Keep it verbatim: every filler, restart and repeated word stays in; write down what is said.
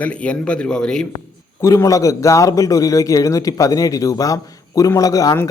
എൺപത് രൂപ വരെയും. കുരുമുളക് ഗാർബിൾഡ് ഒരു കിലോയ്ക്ക് എഴുന്നൂറ്റി പതിനേഴ് രൂപ. കുരുമുളക് അൺ.